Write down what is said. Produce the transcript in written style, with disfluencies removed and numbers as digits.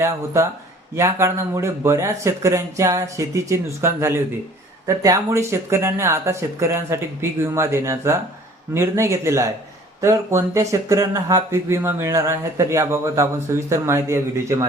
होता. या कारणामुळे बऱ्याच शेतकऱ्यांच्या शेतीचे नुकसान झाले होते. तर त्यामुळे शेतकऱ्यांनी आता शेतकऱ्यांसाठी पीक विमा देण्याचा निर्णय घेतलेला आहे. तर कोणत्या शेतकऱ्यांना हा पीक विमा मिळणार आहे, तर याबाबत आपण सविस्तर माहिती या व्हिडिओच्या.